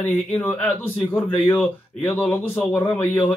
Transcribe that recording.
Inuu aad u sii kordhayo, iyadoo lagu soo warramayo.